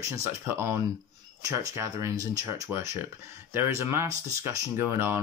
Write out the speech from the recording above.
That's put on church gatherings and church worship. There is a mass discussion going on.